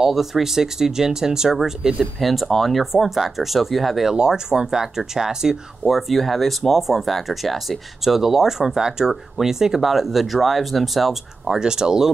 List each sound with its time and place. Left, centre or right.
0.0 s speech: centre
2.1 s speech: centre
4.1 s speech: centre
5.9 s speech: centre
11.6 s speech: centre